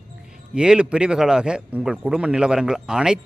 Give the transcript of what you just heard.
7 பிரிவுகளாக உங்கள் குடும்ப நிலவரங்கள் அனைத்து.